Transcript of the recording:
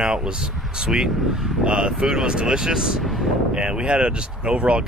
Out was sweet. Food was delicious, and we had just an overall